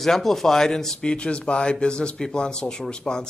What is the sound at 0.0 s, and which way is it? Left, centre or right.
Speech, centre.